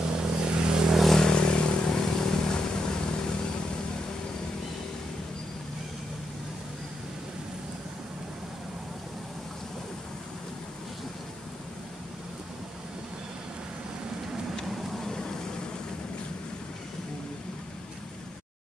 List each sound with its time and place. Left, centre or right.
0.0 s vehicle: right
0.8 s vehicle: centre
1.1 s vehicle: centre
1.9 s vehicle: centre
15.0 s vehicle: centre